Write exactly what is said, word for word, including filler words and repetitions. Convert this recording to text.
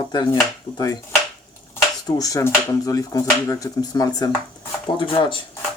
Patelnię tutaj z tłuszczem, potem z oliwką z oliwek, czy tym smalcem podgrzać.